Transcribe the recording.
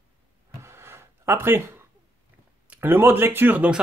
Après, le mode lecture, donc ça